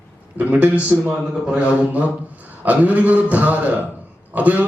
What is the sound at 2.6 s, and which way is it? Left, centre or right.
A man's voice, right.